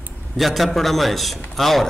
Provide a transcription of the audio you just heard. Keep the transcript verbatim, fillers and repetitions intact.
Ya está el programa hecho. Ahora,